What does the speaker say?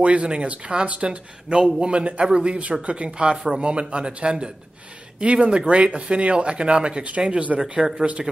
Poisoning is constant. No woman ever leaves her cooking pot for a moment unattended. Even the great affinal economic exchanges that are characteristic of